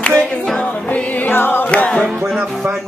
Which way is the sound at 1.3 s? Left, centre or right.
Left.